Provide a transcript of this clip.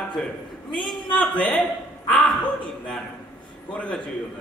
く、みんなでアホになる。これが重要だ。